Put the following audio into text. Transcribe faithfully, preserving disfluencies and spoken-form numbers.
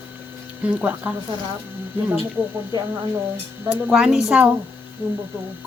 Mm, kuha ka. Masarap. Kita mo kukunti ang ano. Dali mo yung Kuha ni isa, buto. Yung buto.